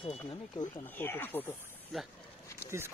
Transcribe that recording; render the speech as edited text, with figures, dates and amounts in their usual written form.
వస్తుందా మీకు ఎవరికైనా ఫోటో తీసుకో.